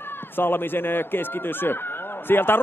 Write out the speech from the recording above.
Salmisen keskitys sieltä.